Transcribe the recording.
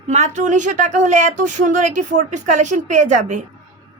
মাত্র 1900 টাকা হলে এত সুন্দর একটি 4 পিস কালেকশন পেয়ে যাবে।